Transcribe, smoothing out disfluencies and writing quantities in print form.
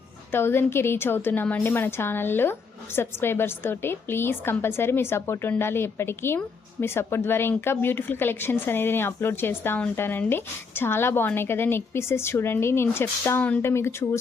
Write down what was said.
1000కి reach అవుతున్నామండి మన ఛానల్లో subscribers తోటి. Please compulsory me support ఉండాలి ఎప్పటికీ. మీ సపోర్ట్ ద్వారా ఇంకా బ్యూటిఫుల్ కలెక్షన్స్ అనేది నేను అప్లోడ్ చేస్తూ ఉంటానండి. చాలా బాగున్నాయి కదా నెక్ పీసెస్ చూడండి. నేను చెప్తా ఉంటే మీకు.